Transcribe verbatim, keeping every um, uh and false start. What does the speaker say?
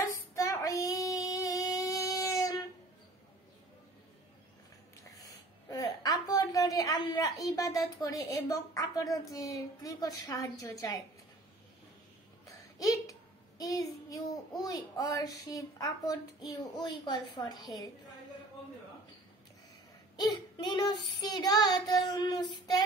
নাস্তাঈন। আপনারে আমরা ইবাদত করি এবং আপনার নিকট সাহায্য চাই। It is you we worship, upon you we call for help. ইহদিনাস সিরাতাল।